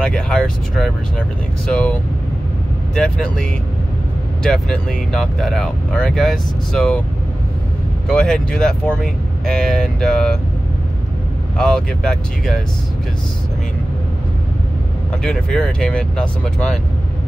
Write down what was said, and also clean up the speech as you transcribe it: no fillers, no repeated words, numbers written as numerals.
I get higher subscribers and everything. So definitely, definitely knock that out. All right, guys? So go ahead and do that for me, and I'll give back to you guys, because, I mean, I'm doing it for your entertainment, not so much mine.